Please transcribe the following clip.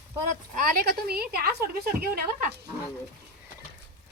परत आले का तुम्ही ते आसोट बिसोट घेऊन या बरं का.